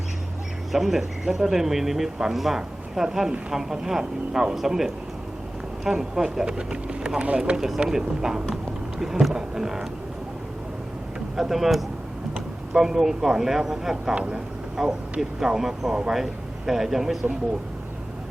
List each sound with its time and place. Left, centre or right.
0.7 s speech: centre
5.9 s speech: centre
11.3 s speech: centre
14.8 s speech: centre